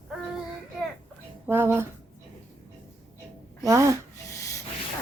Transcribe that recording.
വാ വാ വാ.